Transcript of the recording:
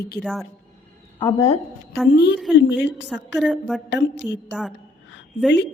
இருக்கிறார். அவர் தண்ணீர்கள்மேல் சக்கரவட்டம் தீர்த்தார்.